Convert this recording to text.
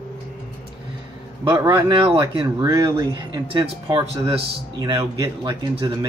But right now, like in really intense parts of this, you know, get like into the